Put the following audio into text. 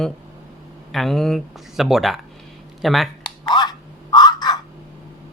อังสบถอะ ใช่ไหม